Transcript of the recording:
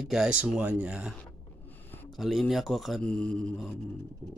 Guys semuanya, kali ini aku akan.